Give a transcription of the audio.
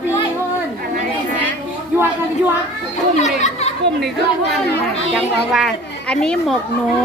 ยัวกันยัว กลุ่มนี่คือ จังว่า อันนี้หมกหนู